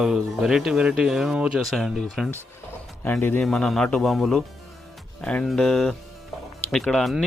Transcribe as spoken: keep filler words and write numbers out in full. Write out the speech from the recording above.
Variety variety ఏమేమో చేస్తాయండి friends. And ఇది మన నాటు బాంబులు. అండ్ ఇక్కడ అన్ని.